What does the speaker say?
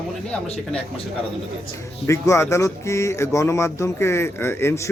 আমলে নিয়ে আমরা সেখানে 1 মাসের কারাদণ্ড দিয়েছি। বিজ্ঞ আদালত কি গণমাধ্যমকে?